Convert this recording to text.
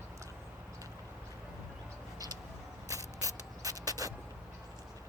(no speech)